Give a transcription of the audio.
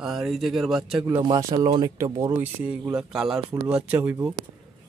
আর এই জায়গার বাচ্চাগুলো মাশাআল্লাহ অনেকটা বড় হইছে, এগুলা কালারফুল বাচ্চা হইব।